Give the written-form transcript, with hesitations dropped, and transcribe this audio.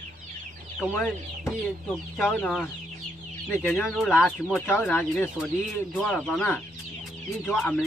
Koj muab ib tug tsawb no, nej cov nyob lub lav tsis muaj tsawb na ces nej xuas dib ntsuab los tau na. Dib ntsuab.